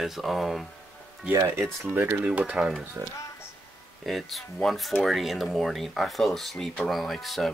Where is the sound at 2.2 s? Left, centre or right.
Right.